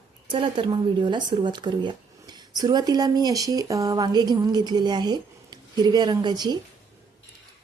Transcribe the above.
चला तर मग व्हिडिओला सुरुवात करूया. सुरुवातीला मी अशी वांगे घेऊन घेतलेले आहे हिरव्या रंगाची.